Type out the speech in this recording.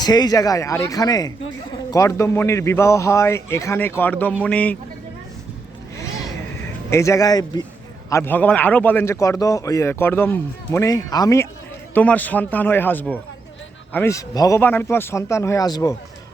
সেই জায়গায়। আর এখানে কর্দম মুনির বিবাহ হয়। এখানে কর্দম মুনি এই জায়গায়। আর ভগবান আরও বলেন যে কর্দম মুনি, আমি তোমার সন্তান হয়ে আসবো, আমি ভগবান, আমি তোমার সন্তান হয়ে আসবো।